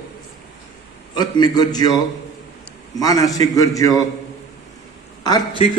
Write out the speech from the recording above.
आत्मीक गरज्यो, मानसीक गरज्यो, आर्थीक.